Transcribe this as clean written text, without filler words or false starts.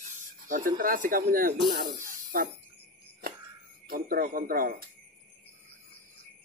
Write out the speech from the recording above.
Konsentrasi kamunya yang benar. Cepat. Kontrol, kontrol.